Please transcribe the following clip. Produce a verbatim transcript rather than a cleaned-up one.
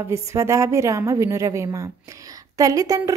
విశ్వదాభిరామ వినురవేమ. తల్లిదండ్రుల.